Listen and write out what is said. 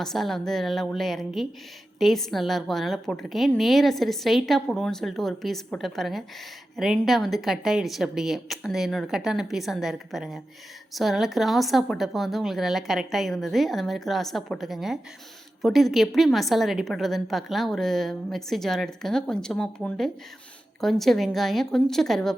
மசாலா வந்து நல்லா உள்ளே இறங்கி டேஸ்ட் நல்லாயிருக்கும். அதனால் போட்டிருக்கேன். நேராக சரி ஸ்ட்ரைட்டாக போடுவோன்னு சொல்லிட்டு ஒரு பீஸ் போட்டேன் பாருங்கள். ரெண்டாக வந்து கட் ஆகிடுச்சு அப்படியே. அந்த என்னோடய கட்டான பீஸ் அந்த இருக்குது பாருங்கள். ஸோ அதனால் கிராஸாக போட்டப்போ வந்து உங்களுக்கு நல்லா கரெக்டாக இருந்தது. அந்த மாதிரி கிராஸாக போட்டுக்கோங்க. போட்டு இதுக்கு எப்படி மசாலா ரெடி பண்ணுறதுன்னு பார்க்கலாம். ஒரு மிக்ஸி ஜார் எடுத்துக்கோங்க. கொஞ்சமாக பூண்டு, கொஞ்சம் வெங்காயம், கொஞ்சம் கருவேப்பிலை.